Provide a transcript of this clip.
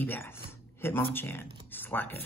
Feebas, Hitmonchan, Slakoth.